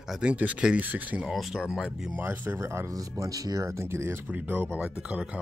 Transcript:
I think this KD16 All-Star might be my favorite out of this bunch here. I think it is pretty dope. I like the color